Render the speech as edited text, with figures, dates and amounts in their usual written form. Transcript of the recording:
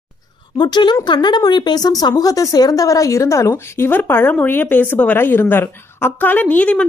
முற்றிலும் கன்னட மொழி பேசும் சமூகத்தை சேர்ந்தவராய் இருந்தாலும் இவர் பழமொழியை பேசுபவராய் இருந்தார். அக்கால நீதிமன்ற